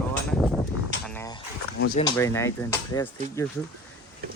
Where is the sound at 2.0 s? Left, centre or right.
Centre.